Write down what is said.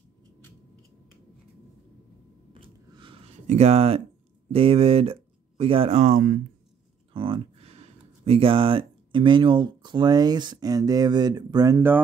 We got David. We got, hold on. We got Emmanuel Clase and David Brenda.